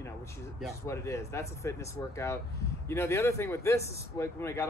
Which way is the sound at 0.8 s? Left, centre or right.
Centre.